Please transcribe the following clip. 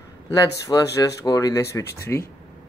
Let's first just go relay switch 3.